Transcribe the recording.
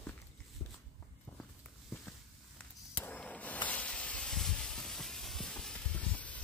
(no speech)